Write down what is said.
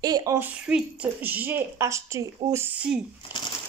Et ensuite, j'ai acheté aussi.